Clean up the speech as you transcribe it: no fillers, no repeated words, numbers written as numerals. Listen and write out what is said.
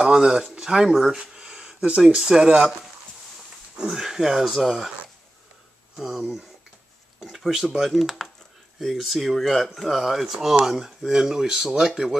On the timer, this thing's set up as push the button, and you can see we got it's on, and then we select it.